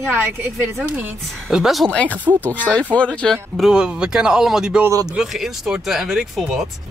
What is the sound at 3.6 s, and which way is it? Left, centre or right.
Speech, centre.